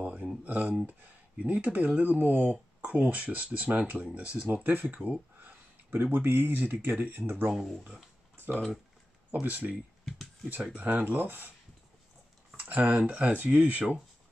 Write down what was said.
And you need to be a little more cautious dismantling this. It's not difficult, but it would be easy to get it in the wrong order. So obviously you take the handle off, and as usual,